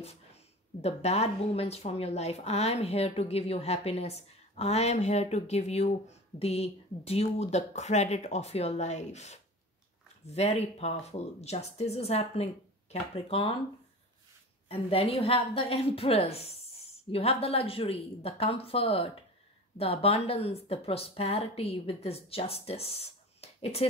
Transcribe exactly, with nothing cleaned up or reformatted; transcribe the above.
The bad moments from your life. I'm here to give you happiness. I am here to give you the due, the credit of your life. Very powerful. Justice is happening, Capricorn. And then you have the Empress. You have the luxury, the comfort, the abundance, the prosperity with this justice. It says